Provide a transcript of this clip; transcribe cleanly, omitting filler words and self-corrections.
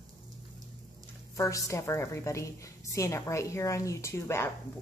First ever, everybody, seeing it right here on YouTube at